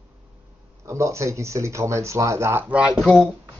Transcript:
I'm not taking silly comments like that. Right, cool.